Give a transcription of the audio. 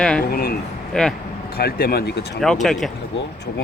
요거는 갈 때만 이거 잠그고 야, 오케이, 오케이. 하고 저거.